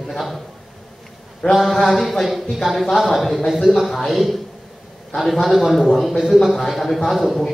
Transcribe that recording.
นะครับ ราคาที่การไฟฟ้าฝ่ายผลิตไปซื้อมาขาย การไฟฟ้านครหลวงไปซื้อมาขายการไฟฟ้าส่วนภูมิ